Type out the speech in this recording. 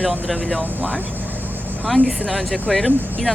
Londra vlogum var. Hangisini önce koyarım? İnan.